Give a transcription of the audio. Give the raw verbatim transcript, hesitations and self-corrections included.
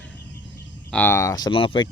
Ah, sa mga.